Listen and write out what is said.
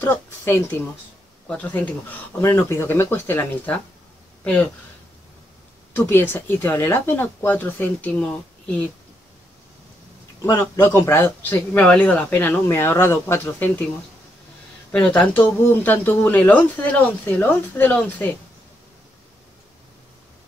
Céntimos. 4 céntimos. Hombre, no pido que me cueste la mitad. Pero tú piensas, ¿y te vale la pena 4 céntimos? Y bueno, lo he comprado, sí, me ha valido la pena, ¿no? Me ha ahorrado 4 céntimos. Pero tanto boom, tanto boom, el 11 del 11, el 11 del 11.